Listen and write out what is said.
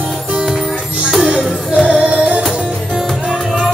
Still dance.